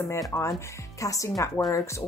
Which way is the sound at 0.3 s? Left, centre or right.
Left.